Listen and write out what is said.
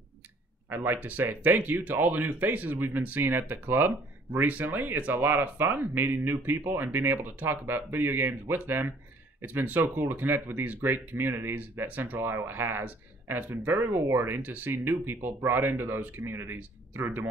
I'd like to say thank you to all the new faces we've been seeing at the club recently. It's a lot of fun meeting new people and being able to talk about video games with them. It's been so cool to connect with these great communities that Central Iowa has, and it's been very rewarding to see new people brought into those communities through Des Moines.